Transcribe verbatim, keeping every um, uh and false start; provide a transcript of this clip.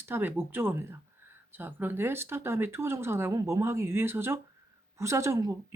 Stop의 목적어입니다. 자, 그런데 stop 다음에 to부정사가 나오면 뭐뭐 하기 위해서죠? 부사적.